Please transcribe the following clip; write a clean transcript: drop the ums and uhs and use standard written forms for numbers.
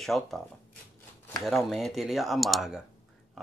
O talo. Geralmente ele amarga.